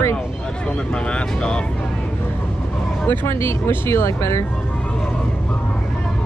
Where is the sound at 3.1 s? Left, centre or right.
Left.